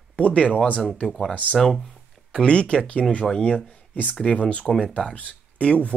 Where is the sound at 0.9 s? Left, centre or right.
Centre.